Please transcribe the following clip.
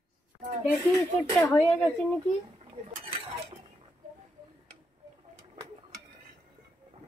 দেখি এঁচোড়টা হয়ে গেছে নাকি।